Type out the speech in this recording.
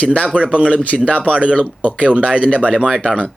ചിന്താക്കുഴപ്പങ്ങളും ചിന്താപ്പാടുകളും ഒക്കെ ഉണ്ടായതിന്റെ ഫലമായിട്ടാണ്.